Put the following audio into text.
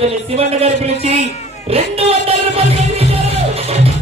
శివన్న గారు పిలిచి 200 రూపాయలు.